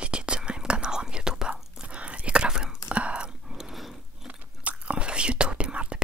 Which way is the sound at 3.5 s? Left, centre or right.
Centre.